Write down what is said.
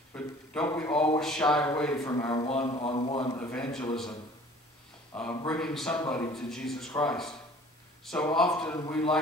But don't we always shy away from our one-on-one evangelism, bringing somebody to Jesus Christ? So often we like